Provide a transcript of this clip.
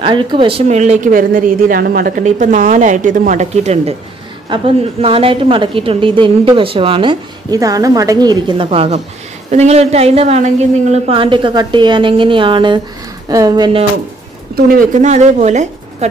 അഴുക്ക് വശം മുകളിലേക്ക് വരുന്ന രീതിയിലാണ് മടക്കേണ്ടത്. ഇപ്പം നാലായിട്ട് ഇത് മടക്കിയിട്ടുണ്ട്. അപ്പം നാലായിട്ട് മടക്കിയിട്ടുണ്ട്. ഇത് എൻഡ് വശമാണ്, ഇതാണ് മടങ്ങിയിരിക്കുന്ന ഭാഗം. ഇപ്പം നിങ്ങൾ ടൈലറാണെങ്കിൽ നിങ്ങൾ പാൻറ്റൊക്കെ കട്ട് ചെയ്യാൻ എങ്ങനെയാണ് പിന്നെ തുണി വെക്കുന്നത് അതേപോലെ.